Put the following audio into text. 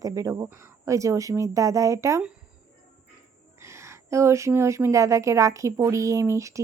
বেরোবো। ওই যে অশ্মির দাদা এটা। তো অশ্মি দাদাকে রাখি পরিয়ে মিষ্টি।